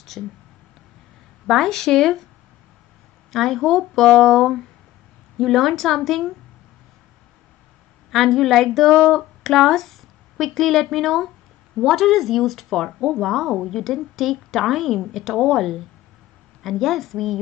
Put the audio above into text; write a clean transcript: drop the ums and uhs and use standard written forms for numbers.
Bye, Shiv. I hope you learned something and you like the class. Quickly let me know. Water is used for. Oh wow, you didn't take time at all. And yes, we